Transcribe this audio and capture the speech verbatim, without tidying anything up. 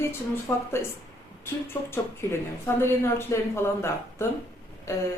İçin mutfakta tül çok çabuk kirleniyor. Sandalyenin örtülerini falan da attım. Ee,